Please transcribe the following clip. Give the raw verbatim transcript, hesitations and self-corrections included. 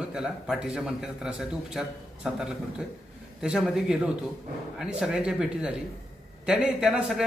त्याला पाठीच्या मणक्याचा त्रास आहे, तो उपचार सातारला करतोय. त्याच्यामध्ये गेलो होतो आणि सगळ्यांच्या भेटी झाली. त्याने त्यांना सगळ्या.